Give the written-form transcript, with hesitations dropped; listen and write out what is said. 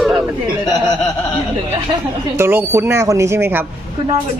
ประเทศเลยนะคะ ตกลงคุ้นหน้าคนนี้ใช่ไหมครับ คุณหน้าคน